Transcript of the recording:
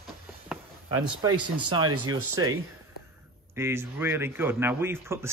And the space inside, as you'll see, is really good. Now we've put the